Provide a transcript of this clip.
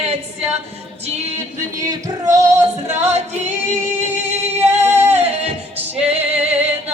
Дід Дніпро зрадіє, ще.